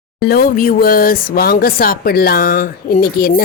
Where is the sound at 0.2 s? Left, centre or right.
Left.